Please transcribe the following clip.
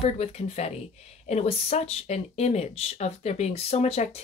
With confetti. And it was such an image of there being so much activity.